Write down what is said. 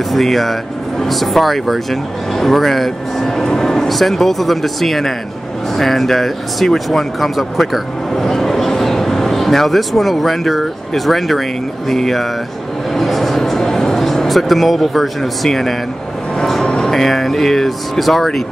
The Safari version. We're going to send both of them to CNN and see which one comes up quicker. Now this one will is rendering the it's like the mobile version of CNN, and is already